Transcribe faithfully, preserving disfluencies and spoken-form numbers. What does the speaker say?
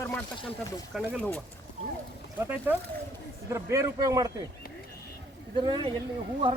ಮಾಡ್ತಕ್ಕಂಥದ್ದು ಕಣಗಲ್ ಹೂವು, ಗೊತ್ತಾಯ್ತು? ಇದ್ರ ಬೇರು ಉಪಯೋಗ ಮಾಡ್ತೀವಿ. ಇದನ್ನ ಎಲ್ಲಿ ಹೂವು.